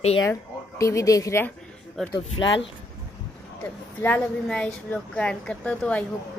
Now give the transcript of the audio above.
TV देख रहे हैं। और तो फिलहाल अभी मैं इस ब्लॉग का एंड करता हूँ। तो I hope.